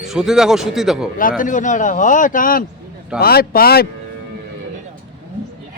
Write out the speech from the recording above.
সুতি দেখো, সুতি দেখো। লাতিন কোন হয় টান। টান। Pipe pipe.